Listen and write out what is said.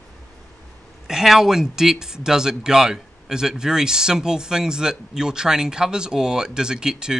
How in depth does it go? Is it very simple things that your training covers, or does it get to